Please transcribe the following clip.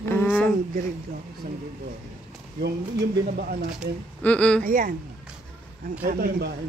San Gregorio. San Gregorio. Yung binabaan natin. Ayan. Ang amin. Ito yung bahay.